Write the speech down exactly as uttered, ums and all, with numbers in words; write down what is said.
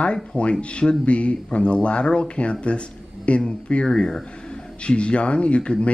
High point should be from the lateral canthus inferior. She's young, you could make